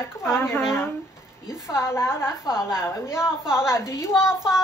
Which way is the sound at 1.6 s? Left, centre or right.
Left.